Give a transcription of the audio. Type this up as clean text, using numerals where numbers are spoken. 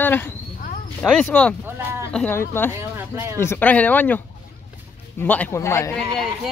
La misma. Hola. La misma. Y su traje de baño. Madre, madre.